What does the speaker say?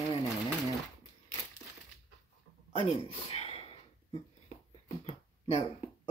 Onions. Now,